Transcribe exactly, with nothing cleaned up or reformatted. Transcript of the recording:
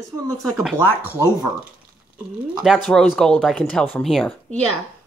This one looks like a black clover. That's rose gold, I can tell from here. Yeah.